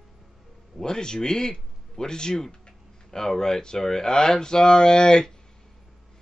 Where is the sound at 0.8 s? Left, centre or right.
Centre.